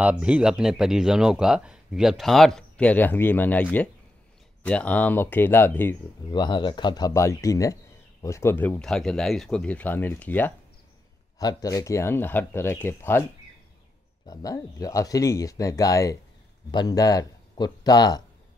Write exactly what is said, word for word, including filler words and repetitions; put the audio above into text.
आप भी अपने परिजनों का यथार्थ तेरहवीं मनाइए। यह आम और केला भी वहाँ रखा था बाल्टी में, उसको भी उठा के लाए, इसको भी शामिल किया। हर तरह के अन्न, हर तरह के फल, जो असली इसमें गाय, बंदर, कुत्ता।